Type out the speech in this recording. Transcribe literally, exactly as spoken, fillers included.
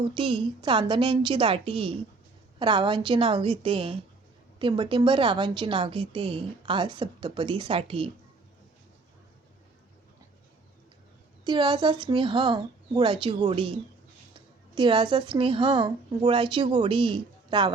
भोवती चांदण्यांची दाटी, रावांचे नाव घेते, टिंबटिंब रावांचे नाव घेते आज सप्तपदीसाठी. तिळाचा स्नेह गुळाची गोडी, तिळाचा स्नेह गुळाची गोडी, राव.